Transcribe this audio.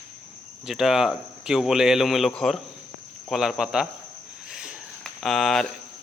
যেটা কেউ বলে এলোমেলো খড়, কলার পাতা। আর।